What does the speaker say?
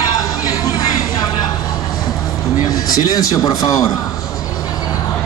Silencio, por favor.